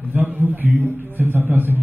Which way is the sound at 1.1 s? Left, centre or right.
Right.